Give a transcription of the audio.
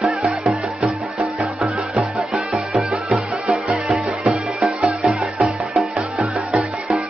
(no speech)